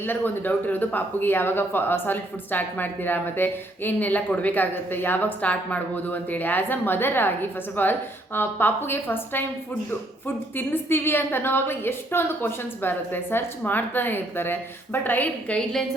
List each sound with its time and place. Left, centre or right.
0.0 s a woman's voice: left
10.5 s a woman's voice: left